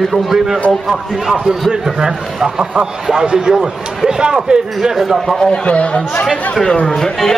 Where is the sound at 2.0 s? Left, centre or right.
Centre.